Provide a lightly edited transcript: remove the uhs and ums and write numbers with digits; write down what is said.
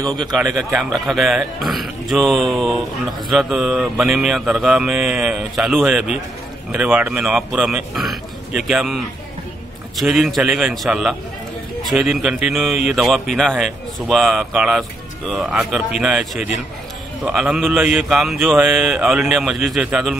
के काढ़े का कैंप रखा गया है जो हज़रत बने मियाँ दरगाह में चालू है अभी मेरे वार्ड में नवाबपुरा में। ये कैंप 6 दिन चलेगा इंशाल्लाह। 6 दिन कंटिन्यू ये दवा पीना है, सुबह काढ़ा आकर पीना है 6 दिन। तो अल्हम्दुलिल्लाह ये काम जो है ऑल इंडिया मजलिस इत्तेहादुल।